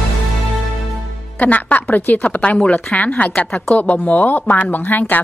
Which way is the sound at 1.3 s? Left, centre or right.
Left.